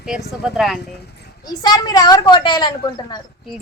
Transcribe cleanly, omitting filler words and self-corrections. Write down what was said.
పేరు సుభద్ర అండి. ఈసారి మీరు ఎవరు ఓటేయాలనుకుంటున్నారు?